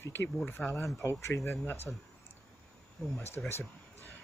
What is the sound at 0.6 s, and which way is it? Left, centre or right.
Speech, left.